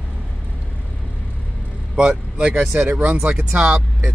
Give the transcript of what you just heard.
But like I said, it runs like a top.